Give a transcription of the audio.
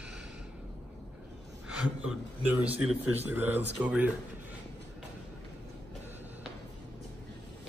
I've never seen a fish like that. Let's go over here.